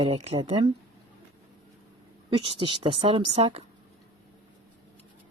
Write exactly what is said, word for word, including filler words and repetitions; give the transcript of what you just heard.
Ekledim. üç diş de sarımsak.